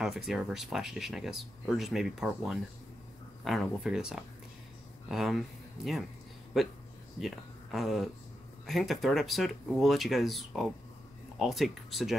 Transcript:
How to Fix the Arrowverse Flash Edition, I guess. Or just maybe part 1. I don't know, we'll figure this out. Yeah. But, you know, I think the third episode, we'll let you guys, I'll take suggestions.